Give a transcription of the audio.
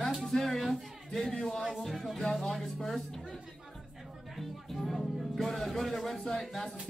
Mass Hysteria debut album comes out August 1st. Go to their website, Mass.